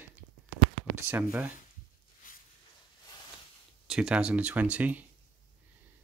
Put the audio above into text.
Of December 2020.